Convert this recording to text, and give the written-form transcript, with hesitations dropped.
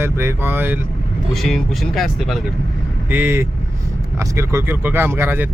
Brake oil, bushing. Bushing काय असते भानगड ते असं किरकोळ किरकोळ काम करायचे.